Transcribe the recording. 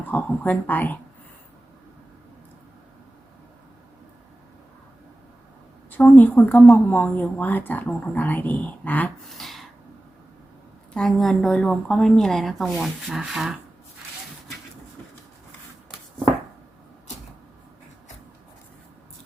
ขอของเพื่อนไป ช่วงนี้คุณก็มองอยู่ว่าจะลงทุนอะไรดีนะ การเงินโดยรวมก็ไม่มีอะไรน่ากังวลนะคะ